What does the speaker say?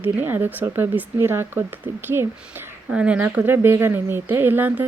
ಅದಕ್ಕೆ ಸ್ವಲ್ಪ ಬಿಸಿನೀರು ಹಾಕೋದಕ್ಕೆ ನೆನೆ ಹಾಕಿದ್ರೆ ಬೇಗ ನೆನೆಯುತ್ತೆ. ಇಲ್ಲಾಂತ.